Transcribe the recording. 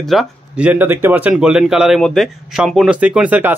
ডিজাইনটা দেখতে পাচ্ছেন গোল্ডেন কালারের মধ্যে সম্পূর্ণ সিকোয়েন্সের কাজ।